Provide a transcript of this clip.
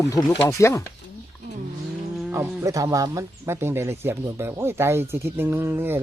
ทุ่มอยู่กองเฟียง เอาเลยถามว่ามันเป็นไดเลยเสียบโดนไปโอ้ยตายอาทิตย์หนึง